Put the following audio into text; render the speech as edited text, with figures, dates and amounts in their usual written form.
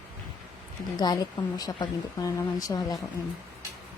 Nagagalit pa mo siya pag hindi ko na naman siya laruin.